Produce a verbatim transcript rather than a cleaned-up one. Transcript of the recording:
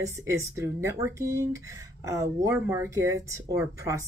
Is through networking, uh, warm market, or prospect.